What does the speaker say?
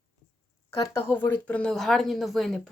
Карта говорить про гарні новини.